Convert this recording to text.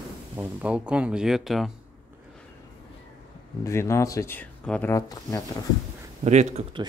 Вот балкон где-то 12 квадратных метров. Редко кто